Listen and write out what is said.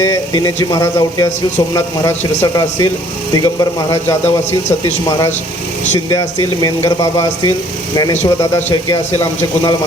दिनेशजी महाराज आवटे असतील, सोमनाथ महाराज शिरसाट असतील, दिगंबर महाराज जाधव असतील, सतीश महाराज शिंदे असतील, मेनगर बाबा असतील, ज्ञानेश्वर दादा शेळके असतील, आमचे कुणाल.